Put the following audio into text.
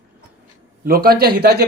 लोकांच्या हिताचे.